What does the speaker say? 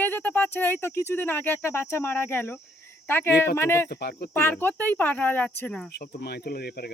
নিয়ে যেতে পারছে না। এই তো কিছুদিন আগে একটা বাচ্চা মারা গেল, তাকে মানে পার করতেই পারা যাচ্ছে না। সব তো মাইতলার এপারে।